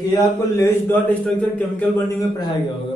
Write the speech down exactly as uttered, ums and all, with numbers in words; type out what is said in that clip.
ये आपको Lewis dot structure chemical bonding में पढ़ाया गया होगा।